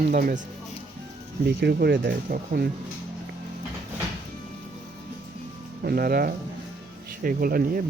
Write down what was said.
দামে বিক্রি করে দেয়, তখন ওনারা সেগুলো নিয়ে।